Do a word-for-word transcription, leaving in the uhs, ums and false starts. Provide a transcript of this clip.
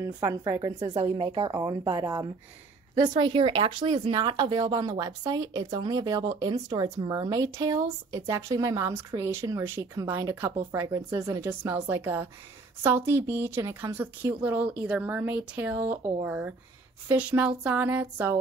Fun fragrances that we make our own, but um, this right here actually is not available on the website. It's only available in store. It's Mermaid Tails. It's actually my mom's creation where she combined a couple fragrances and it just smells like a salty beach, and it comes with cute little either mermaid tail or fish melts on it. So